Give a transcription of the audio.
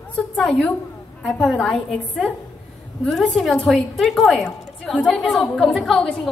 숫자 6 알파벳 I X 누르시면 저희 뜰 거예요. 지금 그 정도로 계속 검색하고 계신 거.